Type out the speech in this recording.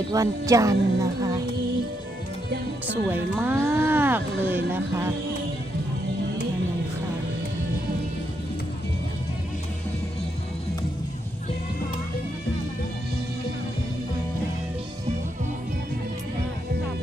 วันจันทร์นะคะ สวยมากเลยนะคะ นี่ค่ะ